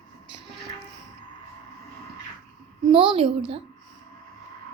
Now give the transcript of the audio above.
Ne oluyor burada?